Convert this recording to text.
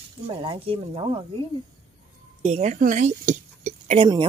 Nhưng mà lại kia mình nhổ ngò gí nữa. Chị ngắt nấy. Ở đây mình nhổ.